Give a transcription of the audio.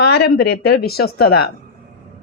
പാരമ്പര്യത്തിൽ വിശ്വസ്തത.